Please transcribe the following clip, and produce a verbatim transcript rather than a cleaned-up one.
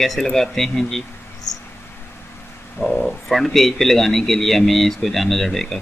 कैसे लगाते हैं जी। और फ्रंट पेज पे लगाने के लिए हमें इसको जाना पड़ेगा।